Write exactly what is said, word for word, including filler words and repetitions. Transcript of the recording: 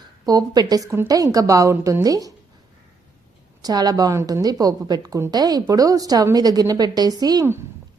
పోపు పెట్టేసుకుంటే ఇంకా బాగుంటుంది, చాలా బాగుంటుంది పోపు పెట్టుకుంటే. ఇప్పుడు స్టవ్ మీద గిన్నె పెట్టేసి.